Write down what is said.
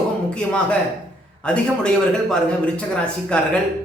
முக்கியமாக அதிகமுடையவர்கள் பாருங்க விருச்சக ராசிக்காரர்கள்.